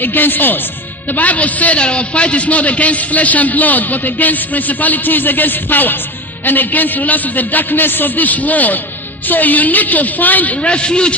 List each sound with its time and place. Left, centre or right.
0.0 s a man's voice: left